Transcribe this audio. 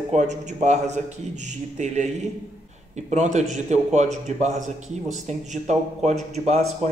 O código de barras aqui, digita ele aí. E pronto, eu digitei o código de barras aqui. Você tem que digitar o código de barras.